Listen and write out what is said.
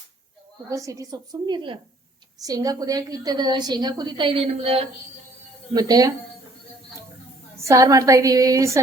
Cooker city ಸ್ವಲ್ಪ ಸುಮ್ಮನೆ ಇರ್ಲ. ಶೇಂಗಾ ಕುದಿಯಾಕ ಇಟ್ಟದ, ಶೇಂಗಾ ಕುದೀತಾ ಇದೆ ನಮ್ಗೆ. ಮತ್ತೆ ಸಾರು ಮಾಡ್ತಾ ಇದೀವಿ.